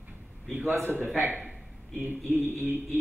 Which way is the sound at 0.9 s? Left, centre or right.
Right.